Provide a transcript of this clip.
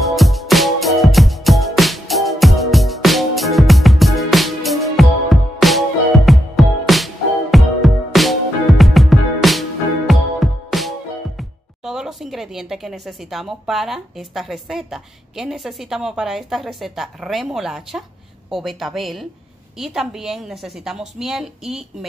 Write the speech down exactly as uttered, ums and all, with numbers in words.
Todos los ingredientes que necesitamos para esta receta. ¿Qué necesitamos para esta receta? Remolacha o betabel, y también necesitamos miel y